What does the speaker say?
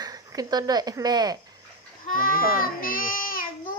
ขึ้นต้นด้วยแม่ พ่อแม่